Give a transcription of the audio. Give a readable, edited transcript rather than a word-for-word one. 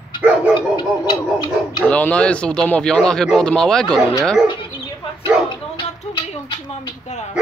Ale ona jest udomowiona chyba od małego, no nie? I wie pan co, no ona tu my ją trzymamy w garażu.